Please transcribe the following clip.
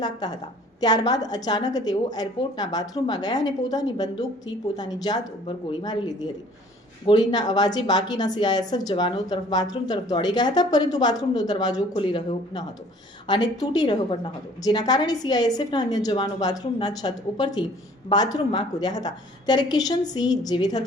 લાગતા હતા. ત્યારબાદ અચાનક તેઓ એરપોર્ટના બાથરૂમમાં ગયા અને પોતાની બંદૂકથી પોતાની જાત ઉપર ગોળી મારી લીધી હતી. ગોળીના અવાજે બાકીના સીઆઈએસએફ જવાનો બાથરૂમ તરફ દોડી ગયા હતા, પરંતુ બાથરૂમનો દરવાજો ખુલી રહ્યો ન હતો અને તૂટી રહ્યો પણ ન હતો, જેના કારણે સીઆઈએસએફના અન્ય જવાનો બાથરૂમના છત ઉપરથી બાથરૂમમાં કૂદ્યા હતા, ત્યારે કિશનસિંહ જીવિત હતા.